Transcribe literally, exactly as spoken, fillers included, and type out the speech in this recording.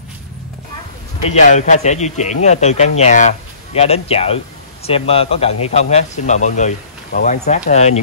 Bây giờ Kha sẽ di chuyển từ căn nhà ra đến chợ xem có gần hay không ha. Xin mời mọi người và quan sát những.